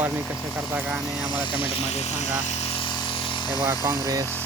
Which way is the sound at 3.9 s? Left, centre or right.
Right.